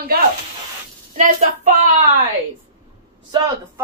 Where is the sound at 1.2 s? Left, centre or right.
Right.